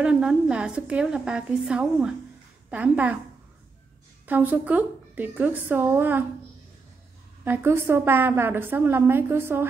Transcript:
Lên đến là sức kéo là 3,6 kg mà 8 bao. Thông số cước thì cước số 3 vào được 65 m, cước số.